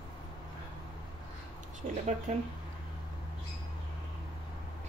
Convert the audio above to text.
Şöyle bakın.